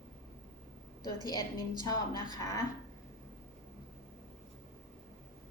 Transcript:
ตัวที่แอดมินชอบนะคะ